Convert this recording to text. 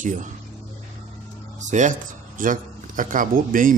Aqui, ó. Certo? Já acabou bem.